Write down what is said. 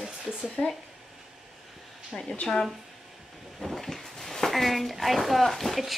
Specific. Right, your charm. And I got a